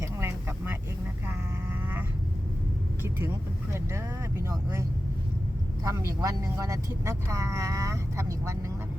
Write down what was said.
ข็งแรงกลับมาเองนะคะ คิดถึงเพื่อนๆเด้อพี่น้องเอ้ย ทำอีกวันหนึ่งวันอาทิตย์นะคะ ทำอีกวันหนึ่งนะ